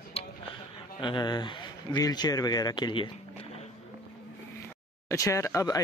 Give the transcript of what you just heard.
Wheel chair वगैरह के लिए। अच्छा यार, अब।